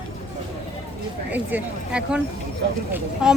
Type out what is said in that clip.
এই যে এখন।